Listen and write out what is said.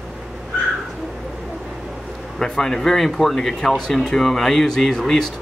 But I find it very important to get calcium to them, and I use these at least